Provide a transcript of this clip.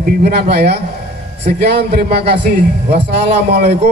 Pimpinan Pak ya. Sekian, terima kasih. Wassalamualaikum.